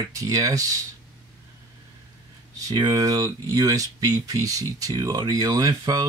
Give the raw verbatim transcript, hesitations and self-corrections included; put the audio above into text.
R T S, serial U S B P C two audio info.